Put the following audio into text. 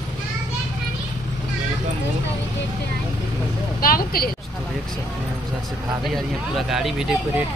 बाबू के लिए। तो देख सकते हैं उधर से भाभी आ रही है, पूरा गाड़ी भी डेकोरेट।